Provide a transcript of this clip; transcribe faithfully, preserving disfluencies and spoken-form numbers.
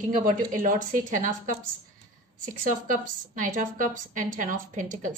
About you a lot. See, Ten of Cups, Six of Cups, Knight of Cups and Ten of Pentacles.